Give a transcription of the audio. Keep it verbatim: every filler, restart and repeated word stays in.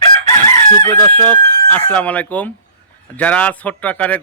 সুপ্রিয় দর্শক, আসসালামু আলাইকুম। যারা ছোট্ট আকারে।